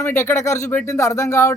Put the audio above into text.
ఎక్కడ ఖర్చు పెట్టిందో అర్థం కావట్లేదు.